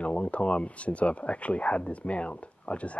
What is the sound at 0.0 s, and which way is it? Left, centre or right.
Speech, left.